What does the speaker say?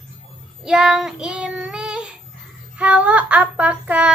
Yang ini, hello, apakah